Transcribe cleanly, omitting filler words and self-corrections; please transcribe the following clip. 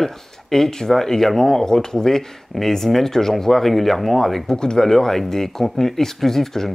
Et tu vas également retrouver mes emails que j'envoie régulièrement avec beaucoup de valeur, avec des contenus exclusifs que je ne